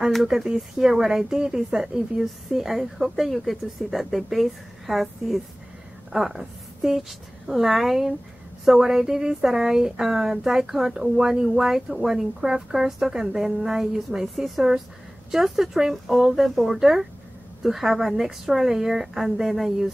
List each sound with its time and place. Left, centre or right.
0.3 s speech: centre